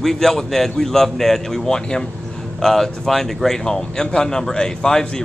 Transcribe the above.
We've dealt with Ned, we love Ned, and we want him to find a great home. Impound number A, 50.